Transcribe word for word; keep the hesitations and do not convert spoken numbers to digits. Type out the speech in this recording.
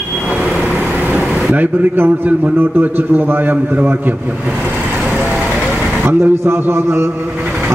Library council മുന്നോട്ട് വച്ചിട്ടുള്ളതായ മുദ്രാവാക്യം അന്ധവിശ്വാസങ്ങൾ.